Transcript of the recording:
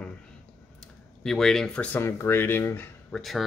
Be waiting for some grading return.